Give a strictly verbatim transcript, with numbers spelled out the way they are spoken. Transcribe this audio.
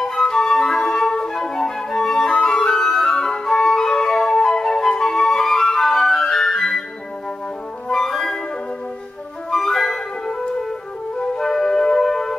(no speech)